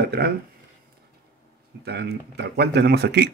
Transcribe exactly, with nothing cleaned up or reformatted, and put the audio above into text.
Lateral, tan, tal cual tenemos aquí.